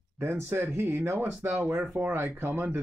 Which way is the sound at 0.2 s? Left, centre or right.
Right.